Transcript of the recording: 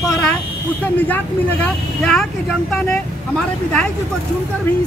रहा है उससे निजात मिलेगा। यहाँ की जनता ने हमारे विधायक जी को चुनकर भी।